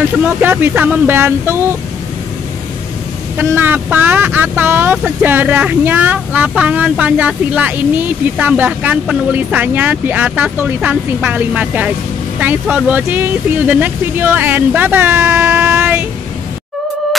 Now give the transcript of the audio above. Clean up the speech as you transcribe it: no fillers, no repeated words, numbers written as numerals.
Semoga bisa membantu kenapa atau sejarahnya lapangan Pancasila ini ditambahkan penulisannya di atas tulisan Simpang 5, guys. Thanks for watching, see you in the next video and bye-bye.